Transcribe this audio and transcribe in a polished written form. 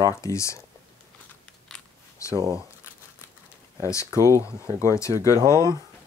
Rock these. So that's cool. They're going to a good home.